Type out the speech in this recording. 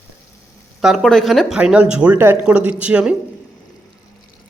তারপরে এখানে ফাইনাল ঝোলটা অ্যাড করে দিচ্ছি আমি।